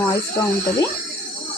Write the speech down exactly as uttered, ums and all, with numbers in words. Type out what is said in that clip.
నాయిస్గా ఉంటుంది.